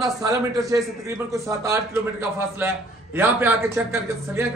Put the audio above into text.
Salam interchange से तकरीबन कोई 7-8 किलोमीटर का फासला है। यहाँ पे आके चेक करके तसल्लियां।